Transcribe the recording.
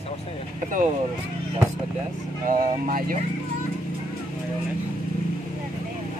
Sausnya ya? Betul, saus pedas, mayo. Mayones.